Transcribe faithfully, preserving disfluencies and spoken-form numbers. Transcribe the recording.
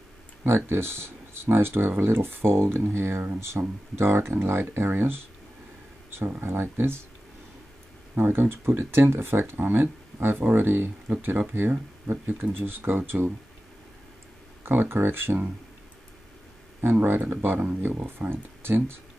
Like this. It's nice to have a little fold in here and some dark and light areas. So I like this. Now we're going to put a tint effect on it. I've already looked it up here, but you can just go to color correction and right at the bottom you will find tint.